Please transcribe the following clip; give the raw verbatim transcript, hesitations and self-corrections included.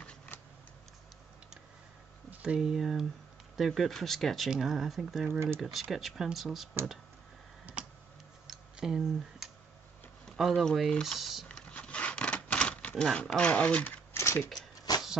They, um, they're good for sketching. I, I think they're really good sketch pencils, but in other ways, no, oh, I would pick.